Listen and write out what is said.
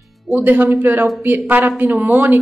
O derrame pleural parapneumônico,